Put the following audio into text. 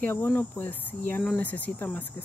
Abono, pues ya no necesita más que